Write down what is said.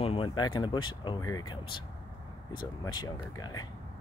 One went back in the bush. Oh, here he comes. He's a much younger guy.